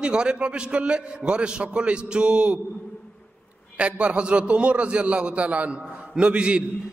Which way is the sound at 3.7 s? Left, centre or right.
Right.